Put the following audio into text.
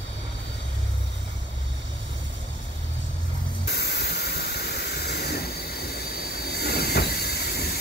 (no speech)